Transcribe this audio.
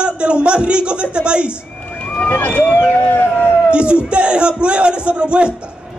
De los más ricos de este país. Y si ustedes aprueban esa propuesta,